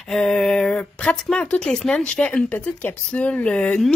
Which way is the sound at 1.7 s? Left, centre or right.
Centre.